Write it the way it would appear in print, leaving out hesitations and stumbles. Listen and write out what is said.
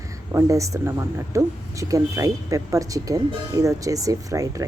వండేస్తున్నాం అన్నట్టు. Chicken fry, pepper chicken, ఇది వచ్చేసి ఫ్రైడ్ రైస్.